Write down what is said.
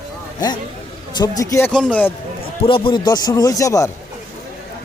হ্যাঁ, সবজি কি এখন পুরোপুরি দর শুরু হয়েছে আবার?